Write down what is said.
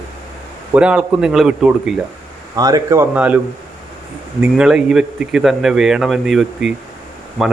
ഒരാൾക്കും നിങ്ങളെ വിട്ടുകൊടുക്കില്ല. ആരൊക്കെ വന്നാലും നിങ്ങളെ ഈ വ്യക്തിക്ക് തന്നെ വേണമെന്ന് ഈ വ്യക്തി.